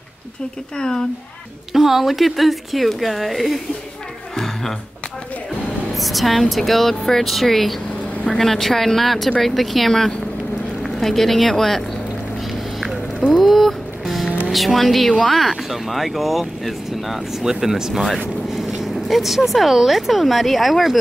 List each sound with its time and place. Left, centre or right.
0.7 s speech: centre
1.7 s speech: centre
5.9 s speech: centre
13.3 s music: centre
14.5 s speech: centre